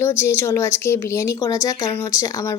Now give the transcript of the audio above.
যে চলো আজকে বিরিয়ানি করা যাক, কারণ হচ্ছে আমার।